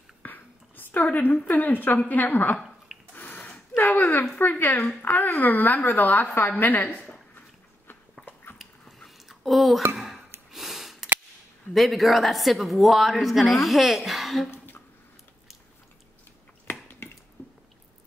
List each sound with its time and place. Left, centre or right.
0.2 s whispering: left
1.1 s a woman's voice: left
3.2 s a sound: left
4.4 s a woman's voice: left
8.5 s dog: centre
9.3 s a child's voice: centre
9.9 s a sound: centre
11.7 s speech: centre
17.0 s mechanisms: left
17.4 s squish: left